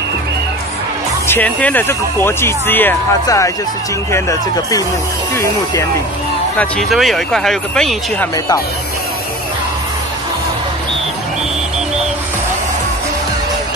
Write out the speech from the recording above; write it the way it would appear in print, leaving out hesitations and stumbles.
前天的这个国际之夜，它再来就是今天的这个闭幕典礼。那其实这边有一块，还有个分营区还没到。